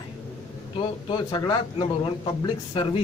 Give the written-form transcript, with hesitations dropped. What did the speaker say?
तो सगळ्यात number 1 public service.